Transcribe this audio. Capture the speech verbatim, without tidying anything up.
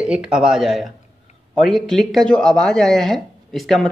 एक आवाज़ आया और ये क्लिक का जो आवाज़ आया है इसका मतलब।